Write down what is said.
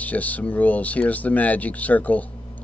Just some rules. Here's the magic circle.